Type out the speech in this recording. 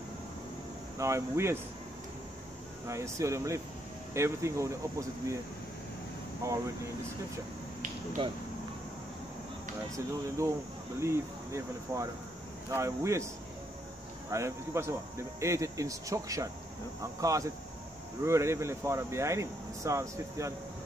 Nor him ways. Now you see how them live. Everything go the opposite way are written in the scripture. Right. Right? So no, they don't believe in the Heavenly Father. Nor him ways. Right? The scripture say what? Them hated instruction and cast it the word of the Heavenly Father behind him. In Psalms 50 and